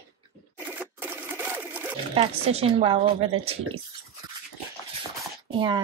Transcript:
Backstitching well over the teeth. And